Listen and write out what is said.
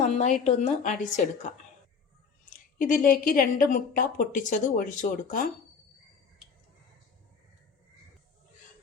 നന്നായിട്ടൊന്ന് അടിച്ചെടുക്കാം. ഇതിലേക്ക് 2 മുട്ട പൊട്ടിച്ചത് ഒഴിച്ചു കൊടുക്കാം.